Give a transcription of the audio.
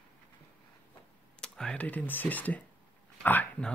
Ej, er det den sidste? Ej, nej.